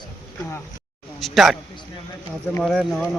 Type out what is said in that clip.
Start. આજે મારે નવા.